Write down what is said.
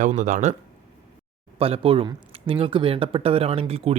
വുന്നതാണ്. പലപ്പോഴും നിങ്ങൾക്ക് വേണ്ടപ്പെട്ടവരാണെങ്കിൽ കൂടി.